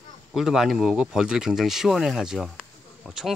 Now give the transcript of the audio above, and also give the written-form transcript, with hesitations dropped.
꿀도 많이 모으고 벌들이 굉장히 시원해 하죠.